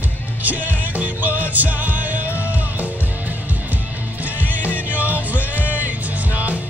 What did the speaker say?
Can't get much higher. Pain in your veins is not.